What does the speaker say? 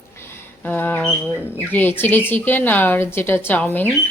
Chilli chicken আর যেটা chowmein.